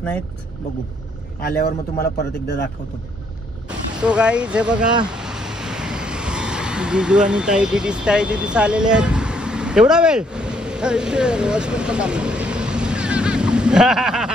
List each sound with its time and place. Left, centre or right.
1.4 s speech: left
3.6 s speech: centre
5.0 s vehicle: centre